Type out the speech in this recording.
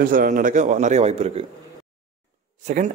நடக்க நிறைய வாய்ப்பு இருக்குது. செகண்ட்,